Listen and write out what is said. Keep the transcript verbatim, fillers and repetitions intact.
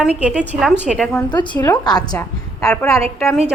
আমি কেটেছিলাম সেটা কিন্তু ছিল কাঁচা। তারপর আরেকটা আমি।